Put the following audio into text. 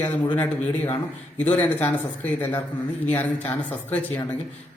ചെയ്യാതെ മുഴുവനായിട്ട് വീഡിയോ കാണും. ഇതുവരെ എന്റെ ചാനൽ സബ്സ്ക്രൈബ് ചെയ്ത എല്ലാവർക്കും നന്ദി. ഇനി ആരെങ്കിലും ചാനൽ സബ്സ്ക്രൈബ് ചെയ്യാണ്ടെങ്കിൽ